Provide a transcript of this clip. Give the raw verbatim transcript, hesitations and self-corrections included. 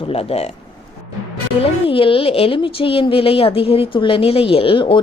உள்ளது. இலங்கையில் எலுமிச்சையின் விலை அதிகரித்துள்ள நிலையில்.